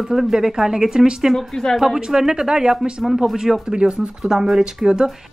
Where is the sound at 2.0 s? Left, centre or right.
Centre.